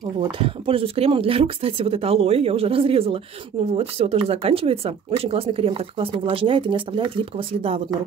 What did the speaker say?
Вот. Пользуюсь кремом для рук, кстати, вот это алоэ я уже разрезала. Ну вот, все тоже заканчивается. Очень классный крем, так классно увлажняет и не оставляет липкого следа вот на руках.